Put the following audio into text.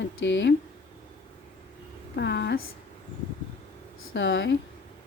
5, 6।